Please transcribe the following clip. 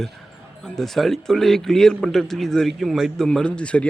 அந்த சளி தொல்லையை கிளியர் பண்ணுறதுக்கு இது வரைக்கும் மருந்து சரியாக.